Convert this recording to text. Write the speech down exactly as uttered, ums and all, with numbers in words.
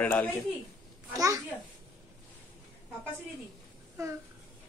डाल के। क्या? वापस ली थी। हाँ।